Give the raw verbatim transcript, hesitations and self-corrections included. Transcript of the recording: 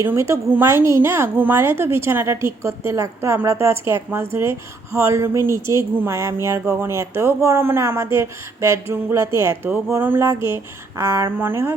রুমে তো ঘুমাইনি না, ঘুমালে তো বিছানাটা ঠিক করতে লাগতো। আমরা তো আজকে এক মাস ধরে হল রুমের নিচেই ঘুমাই আমি আর গগন। এত গরম, মানে আমাদের বেডরুমগুলোতে এত গরম লাগে, আর মনে হয়।